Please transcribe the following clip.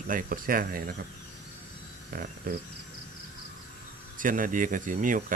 ไลค์กดแชร์ให้นะครับ โดย เซียนนาดีก็สิมีโอกาส